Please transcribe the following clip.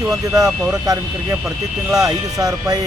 ಹೊಂದಿದ ಪೌರ ಕಾರ್ಮಿಕರಿಗೆ ಪ್ರತಿ ತಿಂಗಳ 5,000 ರೂಪಾಯಿ.